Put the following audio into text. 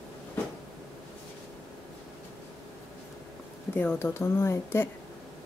腕を整えて。